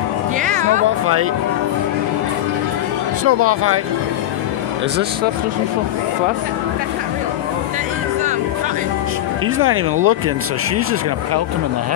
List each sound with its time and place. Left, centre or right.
0.4 s music: centre
3.3 s speech: right
9.6 s speech: right